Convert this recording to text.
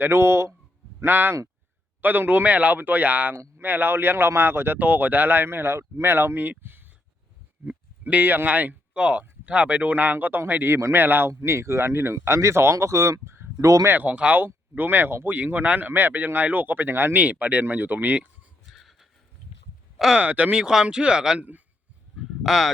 จะดู นาง ก็ต้องดูแม่เราเป็นตัวอย่าง แม่เราเลี้ยงเรามาก็จะโตก็จะอะไรแม่เรามี ดียังไง ก็ถ้าไปดูนางก็ต้องให้ดีเหมือนแม่เรา นี่คืออันที่หนึ่งอันที่สองก็คือ ดูแม่ของเขาดูแม่ของผู้หญิงคนนั้น แม่เป็นยังไงลูกก็เป็นอย่างนั้นนี่ประเด็นมันอยู่ตรงนี้ จะมีความเชื่อกัน